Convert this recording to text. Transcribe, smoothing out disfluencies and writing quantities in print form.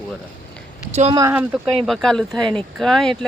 ચોમાસામાં તો કંઈ બકાલું થાય નહીં કાંઈ એટલે.